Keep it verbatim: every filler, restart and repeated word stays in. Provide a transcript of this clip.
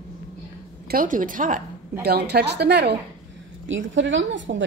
I told you it's hot. Don't touch the metal. You can put it on this one, but.